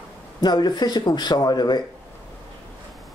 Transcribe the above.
No, the physical side of it.